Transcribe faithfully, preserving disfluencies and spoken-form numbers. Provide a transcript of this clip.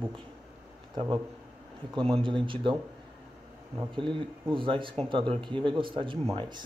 Que tava reclamando de lentidão. Na hora que ele usar esse computador aqui, vai gostar demais.